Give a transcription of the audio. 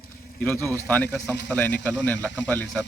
ఈరోజు స్థానిక సంస్థల ఎన్నికల్లో నేను లక్కంపల్లి.